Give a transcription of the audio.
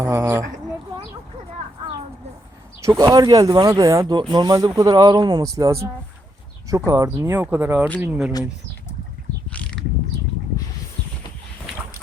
Neden o kadar aldı? Çok ağır geldi bana da ya. Normalde bu kadar ağır olmaması lazım. Çok ağırdı. Niye o kadar ağırdı bilmiyorum Elif.